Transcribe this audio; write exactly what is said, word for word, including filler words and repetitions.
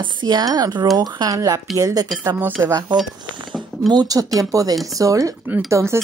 Roja la piel de que estamos debajo mucho tiempo del sol. Entonces.